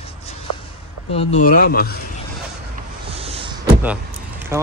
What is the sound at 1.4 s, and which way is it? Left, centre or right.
Speech, left.